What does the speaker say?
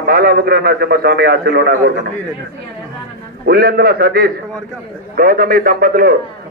బాల ఉగ్ర నరసింహస్వామి ఆశీస్సులు కోరుకున్నాం. ఉల్లెందుల సతీష్ గౌతమి దంపతులు.